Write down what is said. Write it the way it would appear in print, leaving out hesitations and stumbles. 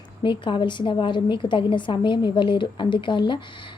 మీకు కావలసిన వారు మీకు తగిన సమయం ఇవ్వలేరు. అందువల్ల.